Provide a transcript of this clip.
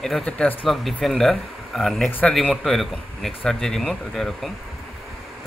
এটা হচ্ছে টেসলক ডিফেন্ডার। আর নেক্সার রিমোটটাও এরকম, নেক্সার যে রিমোট ওটা এরকম। তো।